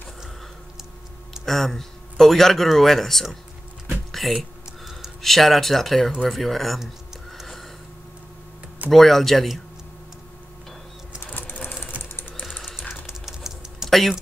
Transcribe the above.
But we got a good Rowena, so hey, shout out to that player, whoever you are. Royal Jelly. Are you?